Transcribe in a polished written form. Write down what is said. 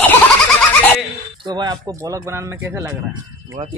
तो भाई आपको ब्लॉग बनाने में कैसे लग रहा है? बहुत।